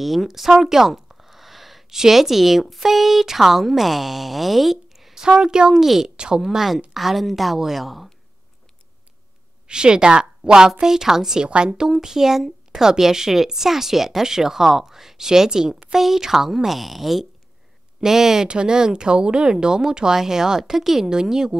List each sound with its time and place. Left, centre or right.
0.0 s speech: centre
6.4 s a woman's voice: centre
9.7 s a woman's voice: centre